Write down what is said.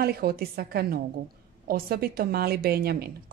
Malih otisaka nogu, osobito mali Benjamin.